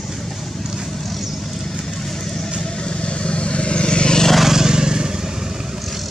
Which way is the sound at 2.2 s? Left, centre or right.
Centre.